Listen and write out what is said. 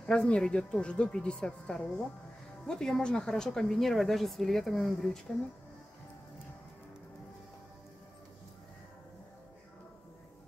Размер идет тоже до 52-го. Вот ее можно хорошо комбинировать даже с вельветовыми брючками.